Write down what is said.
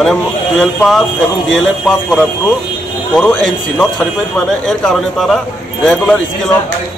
Mane 12 pass ebong D.El.Ed pass korar poro NC not certified, mane er karone tara regular scale of